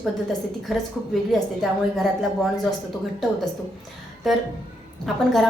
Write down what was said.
पद्धत असते ती खरंच खूप वेगळी असते. त्यामुळे घरातला बॉन्ड जो असतो तो घट्ट होत असतो. तर आपण घरा